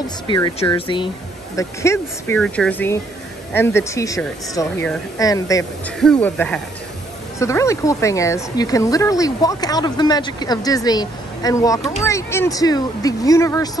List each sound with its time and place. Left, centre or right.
0.3 s speech: centre